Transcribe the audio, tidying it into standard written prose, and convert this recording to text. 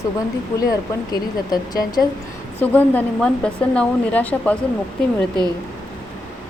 सुगंधी फुले अर्पण केली जातात, ज्यांच्या सुगंधाने मन प्रसन्न होऊन निराशापासून मुक्ती मिळते.